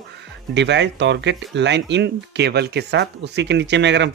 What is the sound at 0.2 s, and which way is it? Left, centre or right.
Speech, right.